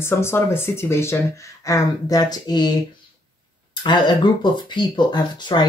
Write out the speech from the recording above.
Some sort of a situation that a group of people have tried.